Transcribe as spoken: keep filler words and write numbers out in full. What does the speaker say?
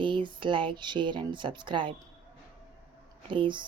Please like, share and subscribe, please.